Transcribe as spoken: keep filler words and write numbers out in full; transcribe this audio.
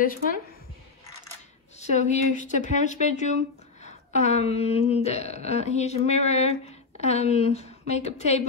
This one. So here's the parents' bedroom. Um, the, uh, here's a mirror, um, makeup table.